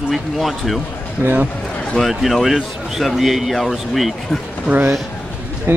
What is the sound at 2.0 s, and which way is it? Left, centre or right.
A man's voice, centre.